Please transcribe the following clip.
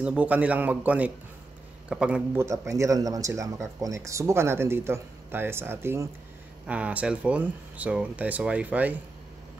Sinubukan nilang mag-connect kapag nag-boot up, hindi rin naman sila makakonect. Subukan natin dito tayo sa ating cellphone. So, tayo sa Wi-Fi.